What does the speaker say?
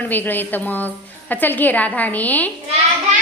वेगळं येतं मग. हा, चल घे. राधाने. राधा.